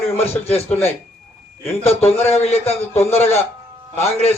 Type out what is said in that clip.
విమర్శలు చేస్తున్నాయి. ఎంత తొందరగా వీలైతే అంత తొందరగా కాంగ్రెస్.